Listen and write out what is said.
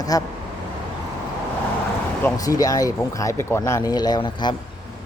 ครับ กล่อง CDI ผมขายไปก่อนหน้านี้แล้วนะครับ